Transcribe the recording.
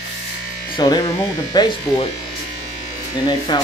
So they removed the baseboard and they found